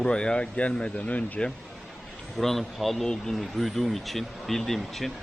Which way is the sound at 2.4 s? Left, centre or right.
Centre.